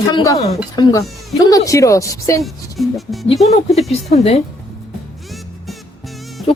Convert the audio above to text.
삼각, 삼각. 좀 더 길어. 10cm. 이거는 근데 비슷한데?